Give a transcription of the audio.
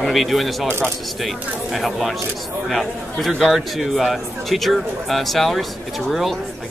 I'm going to be doing this all across the state. I help launch this. Now, with regard to teacher salaries, it's real.